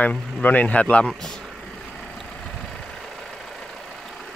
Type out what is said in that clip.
Running headlamps.